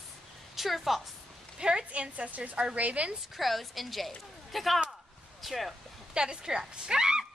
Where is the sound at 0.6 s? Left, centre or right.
Centre.